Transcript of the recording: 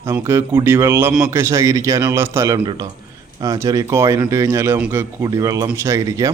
നമുക്ക് കുടിവെള്ളം ഒക്കെ ശേഖരിക്കാനുള്ള സ്ഥലമുണ്ട് കേട്ടോ. ചെറിയ കോയിൻ ഇട്ട് കഴിഞ്ഞാൽ നമുക്ക് കുടിവെള്ളം ശേഖരിക്കാം.